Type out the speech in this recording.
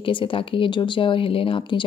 से, ताकि ये जुड़ जाए और हिले ना अपनी।